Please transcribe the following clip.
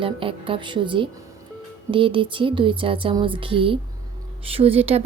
1 cup সুজি, দিয়ে দিচ্ছি 2 চা চামচ ঘি। সুজিটা।